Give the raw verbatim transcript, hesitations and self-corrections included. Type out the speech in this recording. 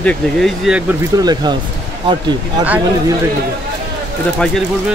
Technique, এই যে একবার ভিতরে লেখা আছে আরটি, আরটি মানে রিয়েল টেকনিক। এটা পাইকারি পড়বে।